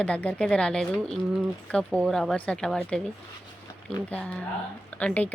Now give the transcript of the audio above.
దగ్గరకైతే రాలేదు, ఇంకా 4 అవర్స్ అట్లా పడుతుంది. ఇంకా అంటే.